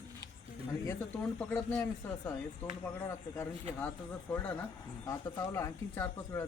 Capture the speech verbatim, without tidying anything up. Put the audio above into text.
आणि याचं तोंड पकडत नाही आम्ही सहसा, हे तोंड पकडावं लागतं, कारण की हात जर सोडला ना, हात चावला आणखीन चार पाच वेळा.